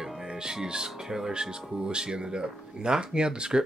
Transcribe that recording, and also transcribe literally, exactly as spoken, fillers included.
Man, she's killer. She's cool. She ended up knocking out the script.